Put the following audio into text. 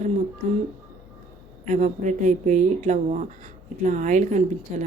మొత్తం ఎవాపరేట్ అయిపోయి ఇట్లా ఆయిల్ కనిపించాలి.